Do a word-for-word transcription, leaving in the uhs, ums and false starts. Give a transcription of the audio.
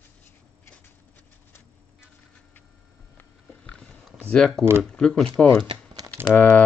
Sehr cool. Glückwunsch, Paul. Äh,